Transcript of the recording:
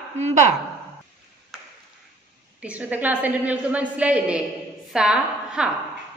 ബ. ടീച്ചറുടെ ക്ലാസ് എന്റെ നിങ്ങൾക്ക് മനസ്സിലായില്ലേ? സ ഹ.